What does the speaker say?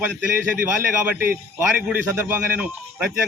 తెలియజేసేది వాళ్ళే కాబట్టి వారికి కూడా ఈ సందర్భంగా నేను ప్రత్యేక.